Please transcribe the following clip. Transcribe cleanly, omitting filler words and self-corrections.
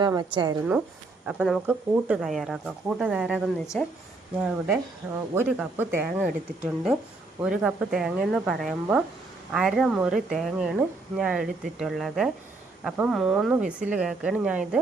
വെച്ചായിരുന്നു. അപ്പോൾ നമുക്ക് കൂട്ട് തയ്യാറാക്കാം. കൂട്ട് തയ്യാറാക്കുന്നത് വെച്ചാൽ ഞാൻ ഇവിടെ 1 കപ്പ് തേങ്ങ എടുത്തിട്ടുണ്ട്. 1 കപ്പ് തേങ്ങയെന്ന് പറയുമ്പോൾ അരമുറി തേങ്ങയാണ് ഞാൻ എടുത്തിട്ടുള്ളത്. അപ്പം 3 വിസിൽ കേൾക്കുകയാണ് ഞാൻ ഇത്.